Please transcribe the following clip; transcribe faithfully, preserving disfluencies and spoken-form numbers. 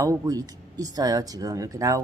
나오고 있, 어요 지금 이렇게 나오고.